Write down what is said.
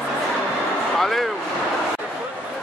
Valeu!